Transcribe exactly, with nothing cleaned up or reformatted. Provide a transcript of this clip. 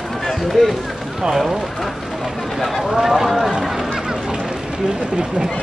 Oo. Yun, treatment.